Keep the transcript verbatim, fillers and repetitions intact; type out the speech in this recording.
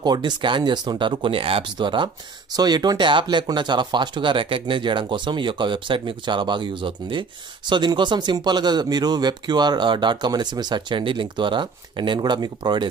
కోడ్ని స్కాన్ చేస్తుంటారు కొన్ని యాప్స్ ద్వారా. సో ఎటువంటి యాప్ లేకుండా చాలా ఫాస్ట్గా రికగ్నైజ్ చేయడం కోసం ఈ యొక్క వెబ్సైట్ మీకు చాలా బాగా యూజ్ అవుతుంది. సో దీనికోసం సింపుల్గా మీరు web QR dot com అనేసి మీరు సెర్చ్ చేయండి లింక్ ద్వారా, అండ్ నేను కూడా మీకు ప్రొవైడ్.